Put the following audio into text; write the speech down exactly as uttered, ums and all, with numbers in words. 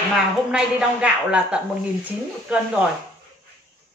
Mà hôm nay đi đong gạo là tận một nghìn chín trăm một cân rồi.